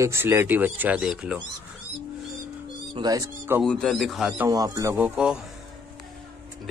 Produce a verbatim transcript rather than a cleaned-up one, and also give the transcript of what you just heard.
एक स्लेटी बच्चा है, देख लो। गाइस कबूतर दिखाता हूँ आप लोगों को।